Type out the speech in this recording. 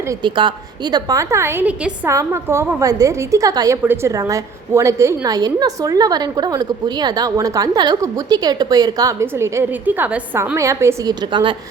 ரித்திகா. இதை பார்த்தா அயலிக்கு செம கோபம் வந்து ரித்திகா கையை பிடிச்சிடுறாங்க. உனக்கு நான் என்ன சொல்ல வரேன்னு கூட உனக்கு புரியாதா, உனக்கு அந்த அளவுக்கு புத்தி கேட்டு போயிருக்கா அப்படின்னு சொல்லிட்டு ரித்திகாவை செம்மையாக பேசிக்கிட்டு இருக்காங்க.